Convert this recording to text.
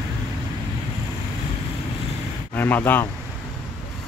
Madame.